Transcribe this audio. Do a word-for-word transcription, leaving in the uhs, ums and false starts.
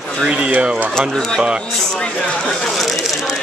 three D O, a hundred bucks.